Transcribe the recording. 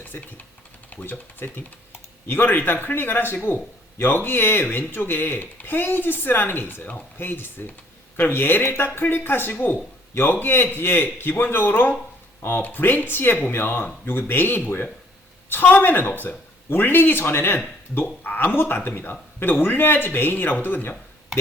세팅 보이죠? 세팅. 이거를 일단 클릭을 하시고 여기에 왼쪽에 Pages라는 게 있어요. Pages. 그럼 얘를 딱 클릭하시고 여기에 뒤에 기본적으로 branch에 보면 여기 메인이 보여요? 처음에는 없어요. 올리기 전에는 아무것도 안 뜹니다. 근데 올려야지 메인이라고 뜨거든요.